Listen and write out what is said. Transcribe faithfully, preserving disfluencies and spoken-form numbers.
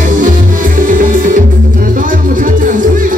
Para todas las muchachas.